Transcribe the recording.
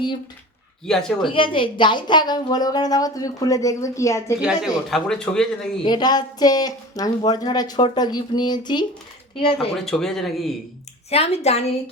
Gift. কি আছে গো? ঠিক আছে, যাই থাক, আমি বলবো কেন, দেখো তুমি খুলে দেখবে কি আছে। ঠিক আছে? কি আছে গো? ঠাকুরের ছবি আছে নাকি? এটা হচ্ছে আমি বড় জন্য একটা ছোট্ট গিফট নিয়েছি, ঠিক আছে? ঠাকুরের ছবি আছে নাকি? সে আমি জানি।